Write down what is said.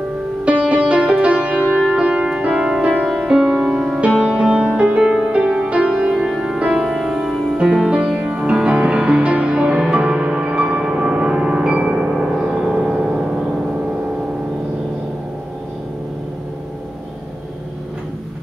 (no speech)